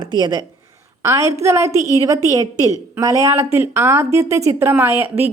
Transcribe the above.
നടത്തിയത്. 1928-ൽ മലയാളത്തിൽ ആദ്യത്തെ ചിത്രമായ.